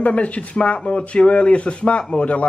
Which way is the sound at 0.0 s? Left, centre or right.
Left.